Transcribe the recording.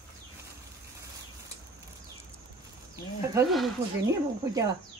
他可是不不你不回家。